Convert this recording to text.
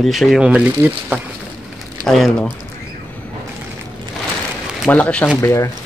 Hindi siya yung maliit. Ayan, no. Malaki siyang bear.